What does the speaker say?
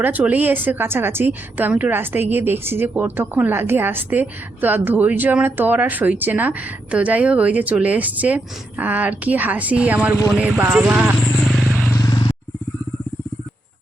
ওরা চলেই এসছে কাছাকাছি। তো আমি একটু রাস্তায় গিয়ে দেখছি যে কতক্ষণ লাগে আসতে। তো আর ধৈর্য আমরা তর আর সইছে না। তো যাই হোক, ওই যে চলে এসছে। আর কি হাসি আমার বোনের, বাবা।